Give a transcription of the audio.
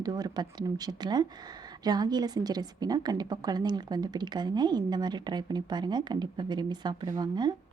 இது ஒரு 10 நிமிஷத்தில். ராகியில் செஞ்ச ரெசிபினா கண்டிப்பாக குழந்தைங்களுக்கு வந்து பிடிக்காதுங்க. இந்த மாதிரி ட்ரை பண்ணி பாருங்கள், கண்டிப்பாக விரும்பி சாப்பிடுவாங்க.